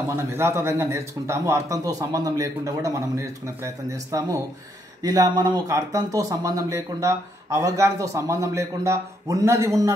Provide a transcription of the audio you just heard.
మనం యథాతథంగా నేర్చుకుంటాము. అర్థంతో సంబంధం లేకుండా కూడా మనం నేర్చుకునే ప్రయత్నం చేస్తాము. ఇలా మనం ఒక అర్థంతో సంబంధం లేకుండా, అవగాహనతో సంబంధం లేకుండా ఉన్నది ఉన్న.